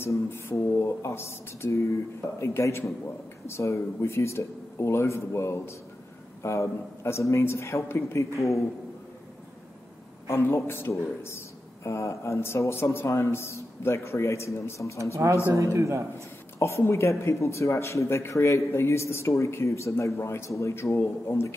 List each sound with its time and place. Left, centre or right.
0.0 s a man's voice: left
10.2 s a man's voice: left
15.2 s speech: right
16.5 s a man's voice: left